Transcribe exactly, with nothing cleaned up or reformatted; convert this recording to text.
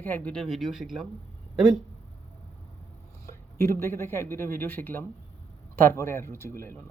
এক দুইটা ভিডিও শিখলাম, এমিল ইউটিউব দেখে দেখে এক দুইটা ভিডিও শিখলাম, তারপরে আর রুচিগুলো এলো না।